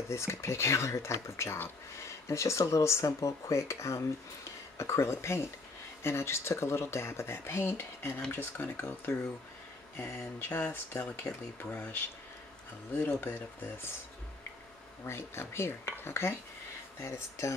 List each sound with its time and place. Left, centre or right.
0.1 s speech: left
13.0 s speech: left
15.0 s speech: left